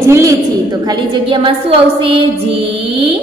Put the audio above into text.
ઝીલી છી. તો ખાલી જગ્યામાં શું આવશે? જી.